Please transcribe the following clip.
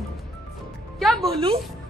क्या बोलूं?